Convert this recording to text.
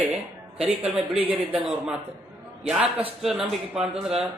ಕರಿಕಲ್ಮೆ ಬಿಳಿಗೆರೆ ಇದ್ದಂಗ ಅವ್ರ ಮಾತು. ಯಾಕಷ್ಟು ನಂಬಿಕೆಪ್ಪ ಅಂತಂದ್ರ.